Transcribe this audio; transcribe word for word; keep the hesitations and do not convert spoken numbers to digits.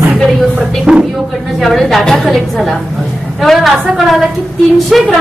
कडे येऊन प्रत्येक कडनं ज्यावेळेला डाटा कलेक्ट झाला, त्यावेळेला असं कळालं की तीनशे.